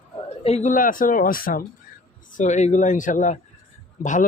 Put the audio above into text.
এইগুলা আসলে awesome. So এইগুলা ইনশাল্লাহ ভালো।